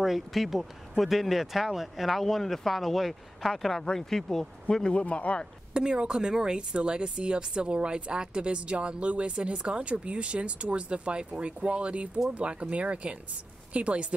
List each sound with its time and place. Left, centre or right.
0.0 s speech: centre
4.7 s speech: left
5.7 s speech: right